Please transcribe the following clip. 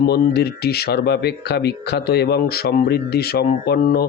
মন্দিরটি সর্বাপেক্ষা বিখ্যাত এবং সমৃদ্ধি সম্পন্ন।